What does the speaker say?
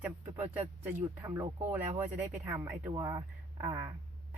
จะหยุดทำโลโก้แล้วเพราะว่าจะได้ไปทำไอตัว